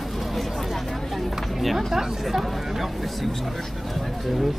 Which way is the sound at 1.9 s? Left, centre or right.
Centre.